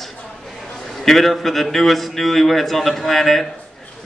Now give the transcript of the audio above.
Give it up for the newest newlyweds on the planet.